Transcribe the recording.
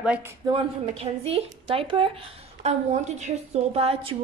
Like the one from Makenzie diaper. I wanted her so bad. She